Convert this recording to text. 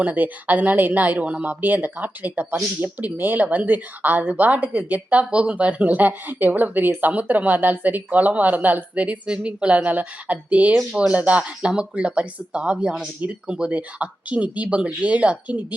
போனது. அதனால என்ன ஆயிரும், நம்ம அப்படியே அந்த காற்றடைத்த பந்து எப்படி மேலே வந்து அது பாட்டுக்கு கெத்தா போகும் பாருங்களேன். எவ்வளோ பெரிய சமுத்திரமா இருந்தாலும் சரி, குளமா இருந்தாலும் சரி, ஸ்விம்மிங் பூலா இருந்தாலும் அதே போல தான் நமக்குள்ள பரிசுத்த ஆவியானவர் இருக்கும்போது அக்கினி தீபங்கள், 7 அக்கினி.